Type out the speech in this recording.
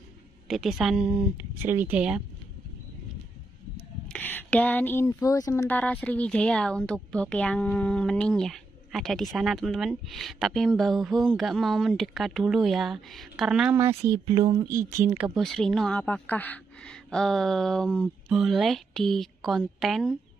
Titisan Sriwijaya. Dan info sementara Sriwijaya untuk box yang mening ya, ada di sana teman-teman. Tapi Mbak Huhu nggak mau mendekat dulu ya, karena masih belum izin ke Bos Rino apakah boleh di konten.